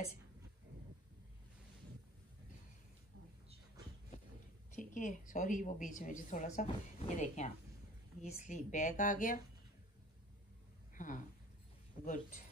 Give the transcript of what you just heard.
ठीक है, सॉरी वो बीच में जो थोड़ा सा, ये देखें आप, ये स्लीव बैक आ गया। हाँ गुड।